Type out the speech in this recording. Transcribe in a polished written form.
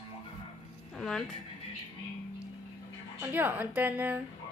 Moment. Und ja, und dann.